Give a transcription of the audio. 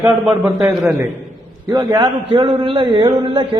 Record ಮಾಡಿ ಬರ್ತಾ ಇದ್ರಲ್ಲಿ. ಇವಾಗ ಯಾರು ಕೇಳೋರಿಲ್ಲ, ಹೇಳೋರಿಲ್ಲ.